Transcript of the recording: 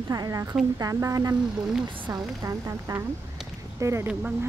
Điện thoại là 0835416888. Đây là đường băng.